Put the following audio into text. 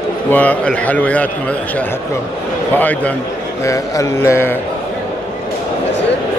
والحلويات كما شاهدتم، وأيضا.